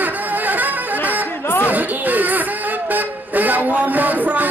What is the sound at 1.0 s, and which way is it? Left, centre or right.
Chatter, right.